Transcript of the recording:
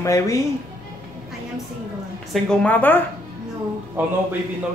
Married? I am single. Single mother? No. Oh, no baby, no.